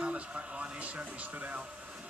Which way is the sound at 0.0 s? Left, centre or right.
Right.